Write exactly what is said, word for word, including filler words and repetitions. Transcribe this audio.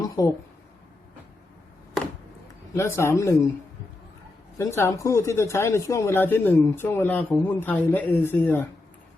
หก และ สามหนึ่ง เป็น สาม คู่ที่จะใช้ในช่วงเวลาที่ หนึ่ง ช่วงเวลาของหุ้นไทยและเอเชีย